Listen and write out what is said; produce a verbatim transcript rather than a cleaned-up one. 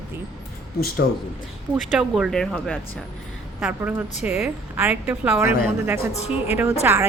পুশটাও gold. পুশটাও গোল্ডের হবে। আচ্ছা, তারপরে হচ্ছে আরেকটা ফ্লাওয়ারের মধ্যে দেখাচ্ছি, এটা হচ্ছে আড়াই।